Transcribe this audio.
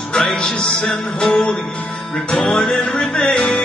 Righteous and holy, reborn and remain.